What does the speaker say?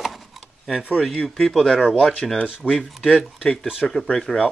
And for you people that are watching us, we did take the circuit breaker out.